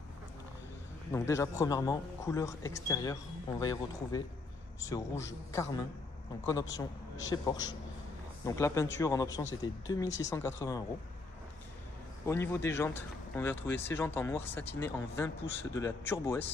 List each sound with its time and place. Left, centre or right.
1.1 s speech: centre
10.0 s speech: left
10.3 s speech: centre
12.3 s speech: centre